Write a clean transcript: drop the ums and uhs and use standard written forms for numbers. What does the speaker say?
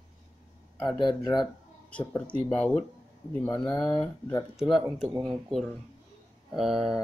Ada drat seperti baut, di mana drat itulah untuk mengukur.